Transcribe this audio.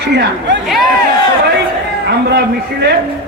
না। সবাই আমরা মিছিলে।